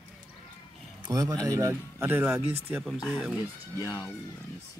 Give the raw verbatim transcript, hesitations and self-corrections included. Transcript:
Kwa hiyo hata ila hata ila guest hapa mzee. Guest jau, yani.